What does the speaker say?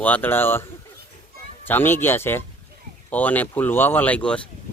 વાદળા જામી ગયા છે, પવને ફૂલ વાવા લાગ્યો છે.